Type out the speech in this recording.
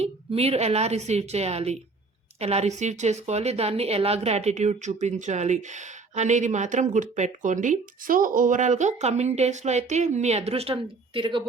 మీరు ఎలా రిసీవ్ చేయాలి, ఎలా రిసీవ్ చేసుకోవాలి, దాన్ని ఎలా గ్రాటిట్యూడ్ చూపించాలి అనేది మాత్రం గుర్తుపెట్టుకోండి. సో ఓవరాల్గా కమింగ్ డేస్లో అయితే మీ అదృష్టం తిరగబో.